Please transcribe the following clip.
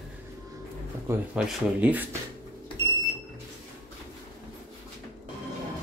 Такой большой лифт.